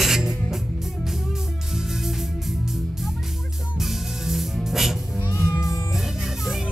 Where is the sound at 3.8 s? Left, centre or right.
Centre.